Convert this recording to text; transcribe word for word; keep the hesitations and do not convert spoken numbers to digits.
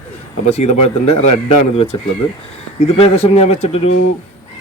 അപ്പോൾ സീതപ്പഴത്തിന്റെ റെഡാണ് ഇത് വെച്ചിട്ടുള്ളത്. ഇതിപ്പോൾ ഏകദേശം ഞാൻ വെച്ചിട്ടൊരു